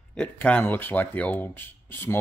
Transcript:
It kind of looks like the old smoke.